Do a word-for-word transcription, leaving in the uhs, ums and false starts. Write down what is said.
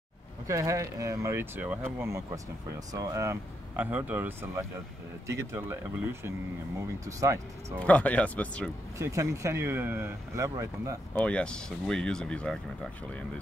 Okay, hey, uh, Maurizio, I have one more question for you. So um, I heard there is a, like a, a digital evolution moving to site. So Yes, that's true. Can, can, can you uh, elaborate on that? Oh yes, we're using this argument actually in this.